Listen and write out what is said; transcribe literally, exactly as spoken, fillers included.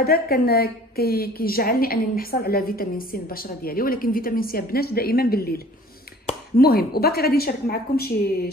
هذا كان كي كيجعلني انني نحصل على vitamine C البشرة ديالي، ولكن vitamine C بنات دائما بالليل. المهم وباقي غادي نشارك معكم شي.